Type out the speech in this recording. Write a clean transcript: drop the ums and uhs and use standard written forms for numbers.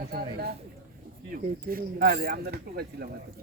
আরে আমরা টুকাইছিলাম।